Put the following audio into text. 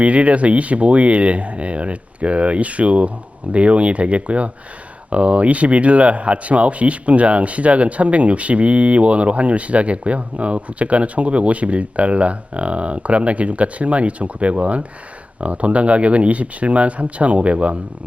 21일에서 25일 이슈 내용이 되겠고요. 21일 날 아침 9시 20분장 시작은 1162원으로 환율 시작했고요. 국제가는 1951달러, 그람당 기준가 72,900원, 돈당 가격은 27만 3,500원.